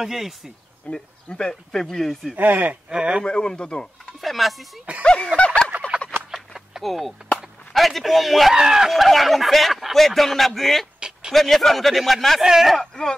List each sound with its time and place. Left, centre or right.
0.0 s a man's voice: centre
0.9 s speech: centre
2.3 s speech: right
2.9 s speech: centre
3.3 s speech: centre
4.2 s a man's voice: centre
5.0 s a sound: centre
6.3 s a sound: centre
7.7 s a man's voice: centre
11.0 s a sound: centre
11.3 s a man's voice: centre
12.7 s speech: centre